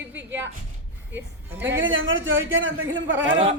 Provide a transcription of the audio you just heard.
എന്തെങ്കിലും ഞങ്ങൾ ചോദിക്കാൻ എന്തെങ്കിലും പറയാനോ?